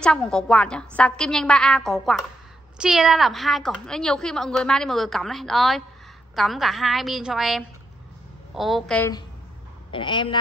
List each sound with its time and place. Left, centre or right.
0.0 s a woman's voice: centre
9.8 s a woman's voice: centre